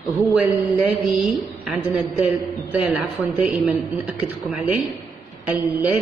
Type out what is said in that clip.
هو الذي، عندنا الدال عفوا دائما نأكد لكم عليه، الذي.